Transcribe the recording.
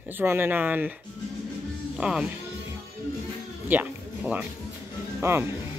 Is running on, yeah, hold on.